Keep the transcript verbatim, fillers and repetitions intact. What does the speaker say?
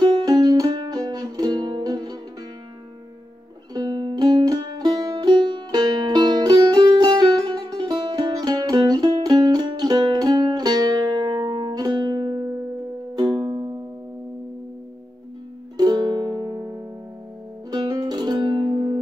(no speech)